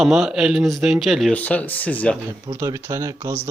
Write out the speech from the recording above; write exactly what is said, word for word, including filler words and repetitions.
Ama elinizden geliyorsa siz yapın. Burada bir tane gazlı.